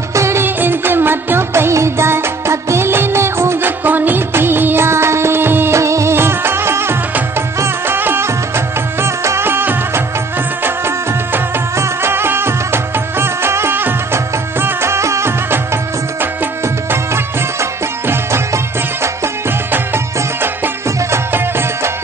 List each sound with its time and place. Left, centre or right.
0.1 s music: right
5.8 s music: right
11.7 s music: right
21.1 s music: right